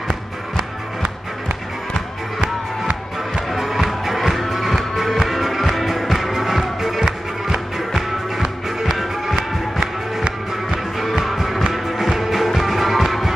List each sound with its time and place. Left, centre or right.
3.5 s music: centre
11.0 s music: centre